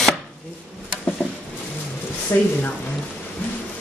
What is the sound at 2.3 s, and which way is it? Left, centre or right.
Speech, left.